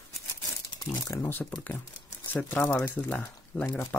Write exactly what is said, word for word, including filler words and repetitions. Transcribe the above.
Como que no sé por qué se traba a veces la, la engrapada.